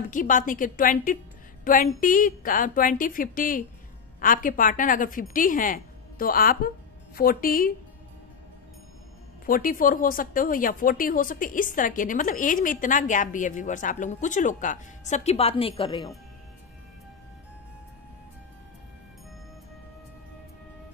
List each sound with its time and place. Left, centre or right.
0.1 s speech: left
9.5 s speech: left; by 16.2 s centre